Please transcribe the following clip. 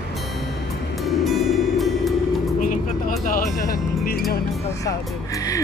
Walang katao-tao na hindi na ng kalsada.